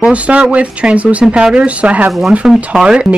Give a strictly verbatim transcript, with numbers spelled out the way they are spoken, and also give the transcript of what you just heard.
We'll start with translucent powders. So I have one from Tarte,